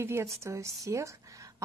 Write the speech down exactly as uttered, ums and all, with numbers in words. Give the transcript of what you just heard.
Приветствую всех!